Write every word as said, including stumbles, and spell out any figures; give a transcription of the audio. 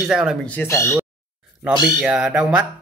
Video này mình chia sẻ luôn. Nó bị đau mắt.